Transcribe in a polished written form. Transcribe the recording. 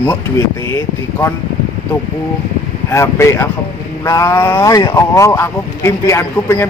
Ngok duwite dikon tuku HP. Alhamdulillah ya Allah, aku impianku pengen.